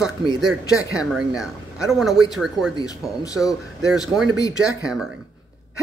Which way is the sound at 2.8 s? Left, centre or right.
Centre.